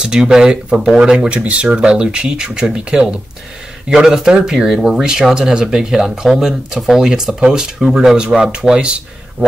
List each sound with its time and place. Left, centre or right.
0.0 s speech: centre
1.4 s speech: right